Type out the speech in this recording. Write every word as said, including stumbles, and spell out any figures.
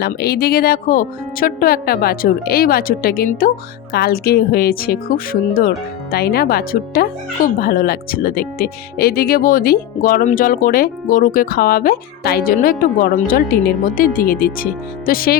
এইদিকে দেখো ছোট্ট একটা বাছুর, এই বাছুরটা কিন্তু কালকে হয়েছে, খুব সুন্দর তাই না? বাছুরটা খুব ভালো লাগছিল দেখতে। এইদিকে বৌদি গরম জল করে গরুকে খাওয়াবে, তাই জন্য একটু গরম জল টিনের মধ্যে দিয়ে দিচ্ছে। তো সেই।